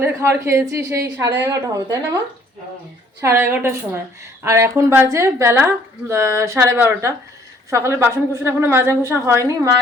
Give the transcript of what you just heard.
খাবার খেয়েছি সেই 11:30 হবে, তাই না মা? 11:30টার সময়। আর এখন বাজে বেলা 12:30। সকালের বাসন কুসন এখনো মাজা ঘষা হয়নি। মা।